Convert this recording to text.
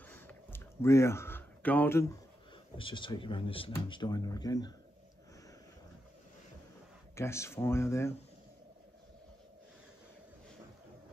Rear garden. Let's just take you around this lounge diner again. Gas fire there.